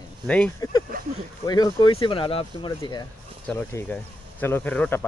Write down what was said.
नहीं। कोई सी बना लो, आपकी मर्जी है। चलो ठीक है, चलो फिर रोटा।